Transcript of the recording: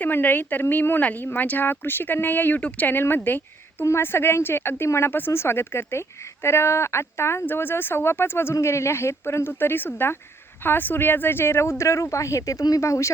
मंडळी, तर मी मोनाली माझ्या कृषी कन्या या यूट्यूब चॅनलमध्ये तुम्हा सगळ्यांचे अगदी मनापासून स्वागत करते. तर आत्ता जवळजवळ 5:15 वाजून गेलेले आहेत, परंतु तरीसुद्धा हा सूर्याचं जे रौद्र रूप आहे ते तुम्ही पाहू शकता.